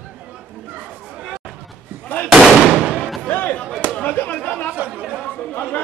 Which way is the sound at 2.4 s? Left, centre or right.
Centre.